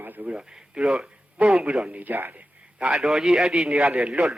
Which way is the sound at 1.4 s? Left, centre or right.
Right.